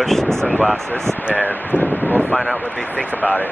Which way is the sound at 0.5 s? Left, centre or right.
Left.